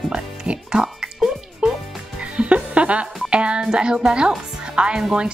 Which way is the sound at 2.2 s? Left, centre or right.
Right.